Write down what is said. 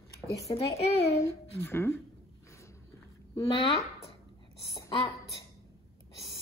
This is the end. Matt, sat.